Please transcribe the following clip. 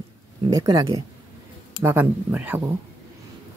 매끈하게 마감을 하고.